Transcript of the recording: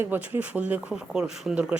বছরই ফুল দিয়ে খুব সুন্দর করে।